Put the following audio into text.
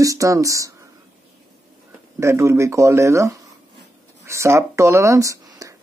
Distance, that will be called as a shaft tolerance.